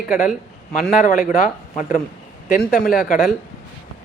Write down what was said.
கடல், மன்னார் வளைகுடா மற்றும் தென் தமிழக கடல்.